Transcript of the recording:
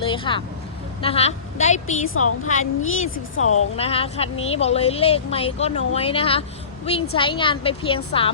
เลยค่ะ นะคะ ได้ปี 2022 นะคะ คันนี้บอกเลยเลขไมล์ก็น้อยนะคะ วิ่งใช้งานไปเพียง